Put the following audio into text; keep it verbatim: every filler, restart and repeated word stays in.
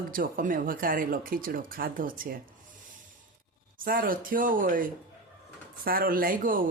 જો અમે વઘારેલો ખીચડો ખાધો છે. સારો થયો હોય, સારો લાગ્યો.